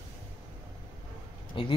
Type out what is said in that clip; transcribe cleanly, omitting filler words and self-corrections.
ఇది.